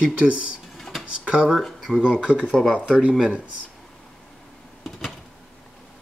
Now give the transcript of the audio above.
Keep this covered, and we're going to cook it for about 30 minutes.